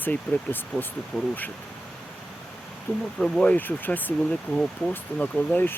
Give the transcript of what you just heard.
Цей припис посту порушити. Тому, перебуваючи в часі Великого посту, накладаючи